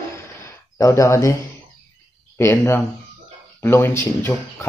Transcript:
Da·ode angade be·enrang bilongen seng·jok.